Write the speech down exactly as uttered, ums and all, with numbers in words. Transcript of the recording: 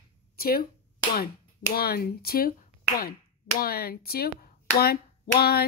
Two, one, one, two, one, one, two, one, one.